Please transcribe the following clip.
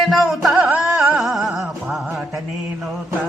నేనవుతా, పాట నేనవుతా.